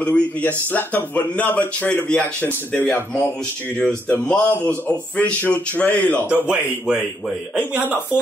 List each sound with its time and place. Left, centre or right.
0.0 s speech: centre
4.3 s speech: centre
6.2 s speech: centre